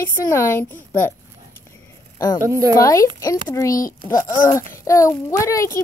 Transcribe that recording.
6 and 9, but 5 and 3. But what do I keep?